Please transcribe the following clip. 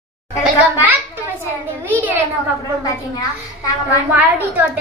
Welcome back to my channel. இந்த video என்ன பார்க்க போறோம் பார்த்தீங்கன்னா, நாங்கள் மாடி தோட்டம்.